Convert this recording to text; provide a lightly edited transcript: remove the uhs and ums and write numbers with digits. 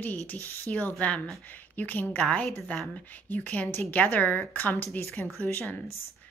To heal them. You can guide them. You can together come to these conclusions.